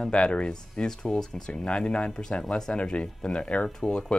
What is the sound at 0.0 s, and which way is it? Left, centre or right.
Speech, left.